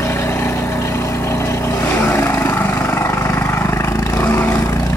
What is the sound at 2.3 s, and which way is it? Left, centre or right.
Vehicle, left.